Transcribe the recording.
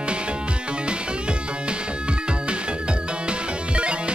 (no speech)